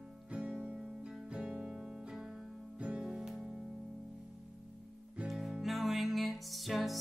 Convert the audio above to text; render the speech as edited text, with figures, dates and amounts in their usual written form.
Knowing it's just